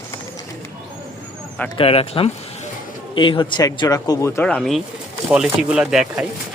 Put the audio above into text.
আটকায় রাখলাম। এই হচ্ছে এক জোড়া কবুতর, আমি কোয়ালিটিগুলো দেখাই।